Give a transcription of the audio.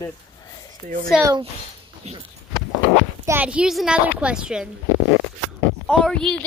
Stay over So, Dad, here's another question. Are you